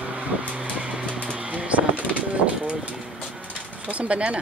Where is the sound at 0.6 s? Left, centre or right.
Right.